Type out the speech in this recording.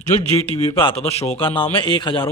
जो GTV पे आता था। शो का नाम है 1000।